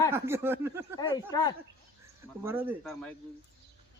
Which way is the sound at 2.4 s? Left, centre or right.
Centre.